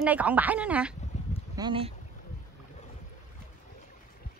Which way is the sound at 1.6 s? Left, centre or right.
Centre.